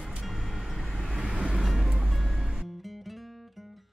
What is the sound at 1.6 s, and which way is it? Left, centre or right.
Music, centre.